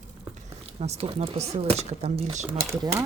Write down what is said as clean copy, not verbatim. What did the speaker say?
Наступна посилочка, там більше матеріалів.